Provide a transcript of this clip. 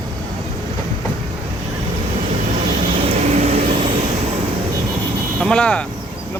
நம்மளா இந்த.